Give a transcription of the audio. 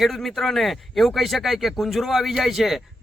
ખેડૂત મિત્રોને એવું કહી શકાય કે કુંજરો આવી જાય છે.